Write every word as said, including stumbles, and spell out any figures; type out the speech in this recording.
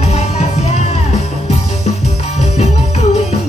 Tasya.